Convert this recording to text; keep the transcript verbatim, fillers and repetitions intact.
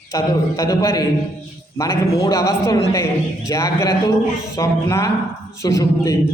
తదు తదుపరి మనకి మూడు అవస్థలు ఉంటాయి: జాగ్రత్త, స్వప్న, సుషుప్తి.